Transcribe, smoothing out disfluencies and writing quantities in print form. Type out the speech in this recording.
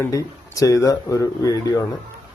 വേണ്ടി ചെയ്ത ഒരു വീഡിയോ ആണ്.